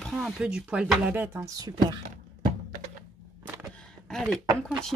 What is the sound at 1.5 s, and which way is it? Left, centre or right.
Speech, right.